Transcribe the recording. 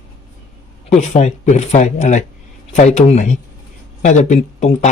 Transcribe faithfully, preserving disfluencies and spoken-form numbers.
เปิดไฟ เปิดไฟอะไร ไฟตรงไหน น่าจะเป็นตรงตา